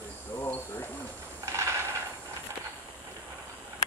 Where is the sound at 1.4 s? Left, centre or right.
Right.